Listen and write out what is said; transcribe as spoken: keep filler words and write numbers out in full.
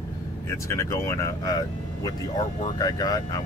It's gonna go in a, a with the artwork I got. I